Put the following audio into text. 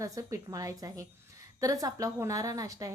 असं पीठ मळायचं आहे, तरच आपला होणारा नाश्ता.